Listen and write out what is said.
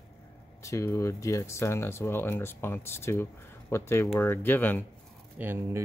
to DXN as well in response to what they were given in New